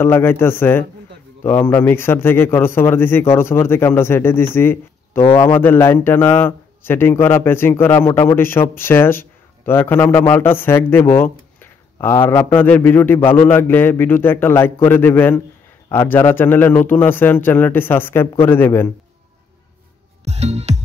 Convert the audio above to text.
লাগাইতেছে। তো আমরা মিক্সার থেকে ক্রসওভার দিছি, ক্রসওভার থেকে আমরা সেটে দিছি। তো আমাদের লাইন টানা, সেটিং করা, প্যাচিং করা মোটামুটি সব শেষ। তো এখন আমরা মালটা সেক দেব। আর আপনাদের ভিডিওটি ভালো লাগলে ভিডিওতে একটা লাইক করে দেবেন, আর যারা চ্যানেলে নতুন আছেন চ্যানেলটি সাবস্ক্রাইব করে দেবেন।